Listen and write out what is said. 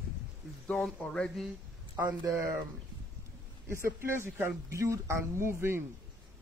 It's done already, and it's a place you can build and move in.